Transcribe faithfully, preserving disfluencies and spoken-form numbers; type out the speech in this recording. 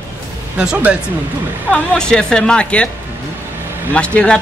Men son bèl timoun tou men. Ah, monchè, fè makèt. M achte rad.